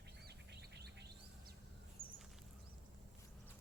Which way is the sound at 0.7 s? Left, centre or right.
Right.